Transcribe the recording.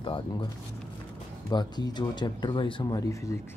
बता दूंगा। बाकी जो चैप्टर वाइज हमारी फ़िज़िक्स।